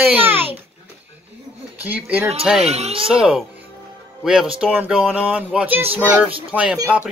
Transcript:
Keep entertained. So, we have a storm going on, watching Smurfs, playing Pawpity